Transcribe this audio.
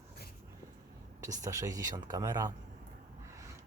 360 kamera.